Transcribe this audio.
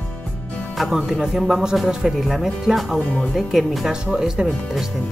A continuación vamos a transferir la mezcla a un molde, que en mi caso es de 23 cm.